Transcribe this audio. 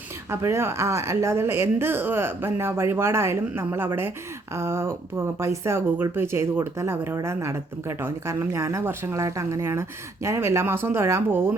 അപ്പോൾ അല്ലാതെയുള്ള എന്ത് പിന്നെ വഴിപാടായാലും നമ്മളവിടെ പൈസ ഗൂഗിൾ പേ ചെയ്ത് കൊടുത്താൽ അവരവിടെ നടത്തും കേട്ടോ. കാരണം ഞാൻ വർഷങ്ങളായിട്ട് അങ്ങനെയാണ്. ഞാൻ എല്ലാ മാസവും തൊഴാൻ പോകും.